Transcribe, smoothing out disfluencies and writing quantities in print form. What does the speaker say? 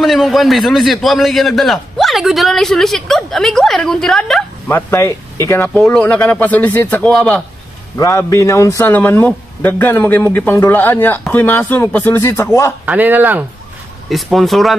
Man imong kuan bi solicit, wa man lagi nagdala. Wa na gyud dala na solicit gud. Amigo ay ragong tirada. Matay, ika na pulo na ka na pasulisit sa kuha ba? Grabe na unsa naman mo. Daghan naman kay mo gipangdulaan niya. Ako'y maso magpasulisit sa kuha. Ani na lang. Sponsoran.